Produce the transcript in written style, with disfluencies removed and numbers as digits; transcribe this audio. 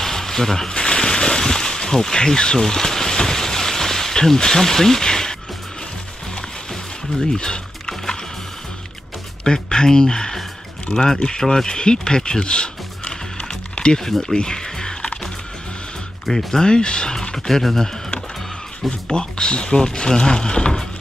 Got a whole case of tin something. What are these? Back pain, extra large heat patches. Definitely grab those. Put that in a little box. We've got